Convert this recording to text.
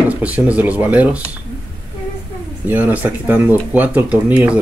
Las posiciones de los valeros. Y ahora está quitando 4 tornillos de